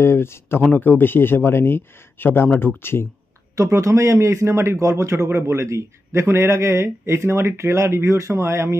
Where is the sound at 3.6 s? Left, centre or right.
Right.